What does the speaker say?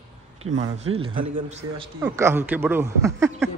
Que maravilha. Tá ligando pra você, eu acho que... O carro quebrou.